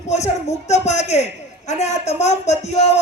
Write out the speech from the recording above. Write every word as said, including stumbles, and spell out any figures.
કુપોષણ મુક્ત પાકે અને આ તમામ બત્તીઓ.